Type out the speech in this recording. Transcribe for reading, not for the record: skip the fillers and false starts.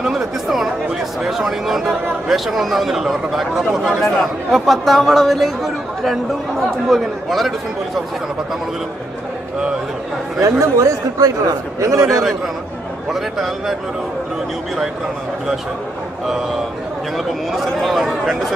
അതിനൊന്ന് വ്യത്യസ്തമാണ്. പോലീസ് വേഷം അണിയുന്നതുകൊണ്ട് വേഷങ്ങളൊന്നാവുന്നില്ലല്ലോ, അവരുടെ ബാക്ക്ഡ്രോപ്പ് ഒക്കെ വ്യത്യസ്തമാണ്. പത്താം വളവിലേക്ക് ഒരു രണ്ടും നോക്കുമ്പോ എങ്ങനെ? വളരെ ഡിഫറെന്റ് പോലീസ് ഓഫീസേഴ്സാണ് പത്താം വളവിലും ഇതിലും. രണ്ടും ഒരേ സ്ക്രിപ്റ്റ് റൈറ്ററാണ്. രണ്ടും ഒരേ റൈറ്ററാണ്. വളരെ ടാലന്റ് ആയിട്ടുള്ളൊരു ന്യൂബി റൈറ്ററാണ് അഭിലാഷ്. ഞങ്ങളിപ്പോൾ 3 സിനിമകളാണ്, 2.